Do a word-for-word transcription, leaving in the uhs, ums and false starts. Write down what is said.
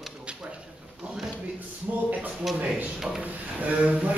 Let me small explanation. Okay. Uh, my